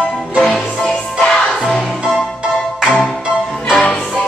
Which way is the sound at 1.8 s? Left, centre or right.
Centre.